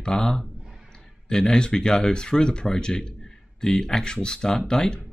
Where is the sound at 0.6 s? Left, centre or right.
Centre.